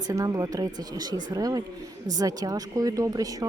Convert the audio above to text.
Ціна була 36 гривень. З затяжкою добре, що.